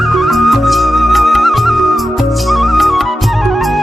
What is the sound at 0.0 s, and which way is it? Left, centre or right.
Music, centre.